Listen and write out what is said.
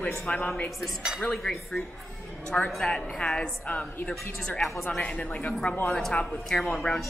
Which my mom makes this really great fruit tart that has either peaches or apples on it, and then like a crumble on the top with caramel and brown.